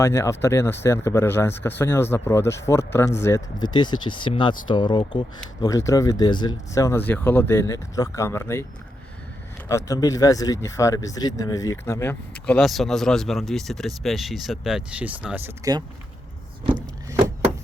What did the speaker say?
Авторинок, стоянка Бережанська. Сьогодні у нас на продаж Ford Transit 2017 року, 2-літровий дизель. Це у нас є холодильник трьохкамерний. Автомобіль весь в рідній фарбі з рідними вікнами. Колеса у нас з розміром 235 65 16.